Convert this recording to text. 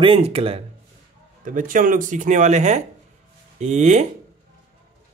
Orange colour. तो बच्चों हम लोग सीखने वाले हैं ए।